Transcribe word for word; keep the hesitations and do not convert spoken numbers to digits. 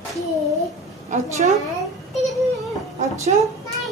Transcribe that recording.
अच्छा अच्छा।